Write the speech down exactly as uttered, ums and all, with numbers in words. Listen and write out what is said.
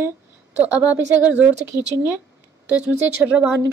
तो अब आप इसे अगर ज़ोर से खींचेंगे तो इसमें से छर्रा बाहर निकल।